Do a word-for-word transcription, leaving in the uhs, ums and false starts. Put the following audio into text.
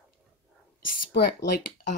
spread like. Uh,